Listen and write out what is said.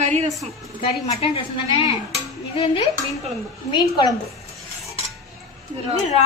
கறி ரசம். கறி மட்டன் ரசம் தானே. இது வந்து மீன் குழம்பு. மீன் குழம்பு. இது.